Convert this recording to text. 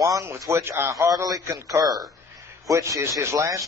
One with which I heartily concur, which is his last.